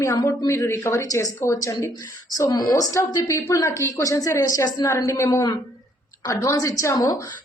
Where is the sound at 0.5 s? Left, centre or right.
Left.